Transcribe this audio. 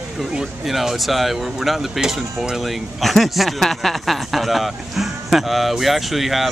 We're not in the basement boiling pots of stew and everything, but we actually have.